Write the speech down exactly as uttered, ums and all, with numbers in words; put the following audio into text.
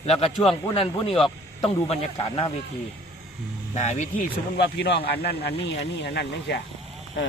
แล้วก็ช่วงผู้นั้นผู้นี้ออกต้องดูบรรยากาศหน้าเวที หน้าเวทีสมมติว่าพี่น้องอันนั้นอันนี้อันนี้อันนั้นไม่ใช่เออ